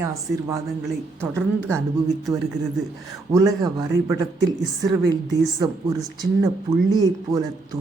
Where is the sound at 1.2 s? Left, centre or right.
Centre.